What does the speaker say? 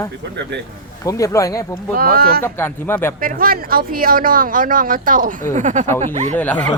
เป็นคนแบบนี้ ผมเรียบร้อยไง ผมบ่เหมาะสมกับการที่มาแบบ เป็นคนเอาพี่เอาน้องเอาน้องเอาเต้า เออเอาอีหลีเลยล่ะ